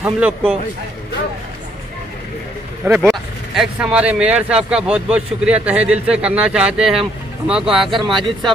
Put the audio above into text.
हम लोग को। अरे एक्स हमारे मेयर साहब का बहुत बहुत शुक्रिया तहे दिल से करना चाहते हैं हम। हमारे आकर माजिद साहब।